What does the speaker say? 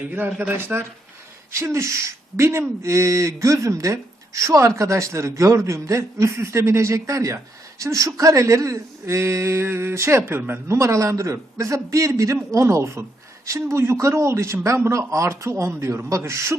Sevgili arkadaşlar, şimdi benim gözümde şu arkadaşları gördüğümde üst üste binecekler ya. Şimdi şu kareleri şey yapıyorum ben, numaralandırıyorum. Mesela bir birim 10 olsun. Şimdi bu yukarı olduğu için ben buna artı 10 diyorum. Bakın şu.